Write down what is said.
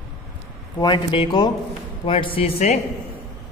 Point D को point सी से।